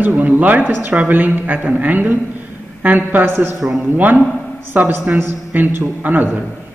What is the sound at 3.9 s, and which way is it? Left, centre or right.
A man's voice, right.